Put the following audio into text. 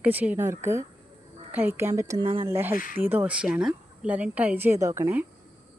ഒക്കെ ചെയ്യുന്നവർക്ക് കഴിക്കാൻ പറ്റുന്ന നല്ല ഹെൽത്തി ദോശയാണ്. എല്ലാവരും ട്രൈ ചെയ്ത് നോക്കണേ.